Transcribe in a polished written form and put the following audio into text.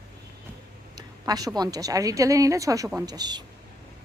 550, আর রিটেলে নিলে 650।